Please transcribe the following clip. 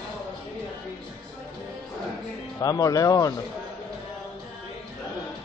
Vamos, León.